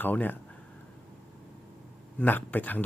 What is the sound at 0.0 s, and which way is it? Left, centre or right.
Speech, left.